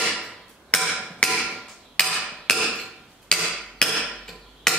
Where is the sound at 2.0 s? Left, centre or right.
Centre.